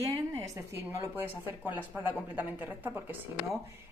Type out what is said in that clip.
Es decir, no lo puedes hacer con la espalda completamente recta porque si no,